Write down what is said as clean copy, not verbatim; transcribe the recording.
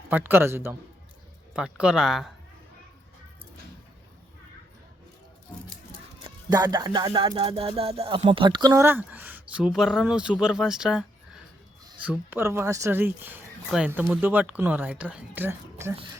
పట్టుకోరా చూద్దాం, పట్టుకోరా. దా దా దా దా దా దా దా దా. అమ్మ పట్టుకున్నావురా, సూపర్ రా నువ్వు, సూపర్ ఫాస్ట్ రా, సూపర్ ఫాస్ట్ రీ. అబ్బా, ఎంత ముద్దు పట్టుకున్నావురా. ఇట్రా ఇట్రా ఇట్రా.